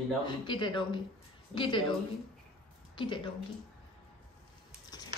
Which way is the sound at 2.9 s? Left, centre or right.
Centre.